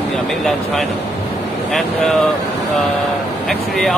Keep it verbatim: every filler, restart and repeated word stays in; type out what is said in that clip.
uh, mainland China. And uh, uh, actually,